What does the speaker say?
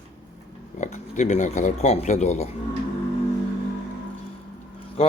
Bak, dibine kadar komple dolu.